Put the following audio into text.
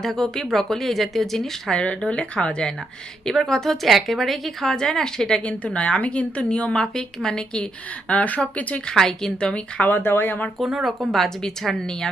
বাঁধাকপি, ব্রকলি এই জাতীয় জিনিস থাইরয়েড হলে খাওয়া যায় না। এবার কথা হচ্ছে একেবারেই কি খাওয়া যায় না, সেটা কিন্তু নয়। আমি কিন্তু নিয়ম মাফিক মানে কি সব কিছুই খাই, কিন্তু আমি খাওয়া দাওয়ায় আমার কোনো রকম বাজ বিচার নেই।